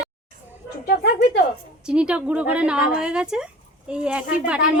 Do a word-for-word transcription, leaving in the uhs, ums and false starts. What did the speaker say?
চুপচাপ থাকবি তো? চিনিটা গুঁড়ো করে নেওয়া হয়ে গেছে। এই একই বাটির।